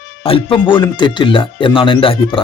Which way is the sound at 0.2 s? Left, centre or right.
Left.